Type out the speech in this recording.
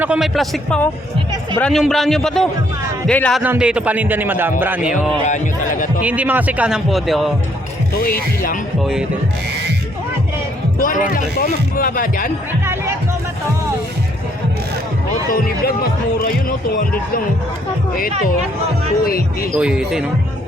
Ako may plastic pa oh. Brand new pa to. Hindi, lahat ng dito paninda ni Madam, brand new. Brand new talaga to. Hindi mga sikanan po oh. 280 lang. 280. 200 lang to, mas mababa dyan. May tali at goma to. Oh, Tony Vlog, mas mura yun, oh. 200 lang, oh. Ito, 280. 280, no?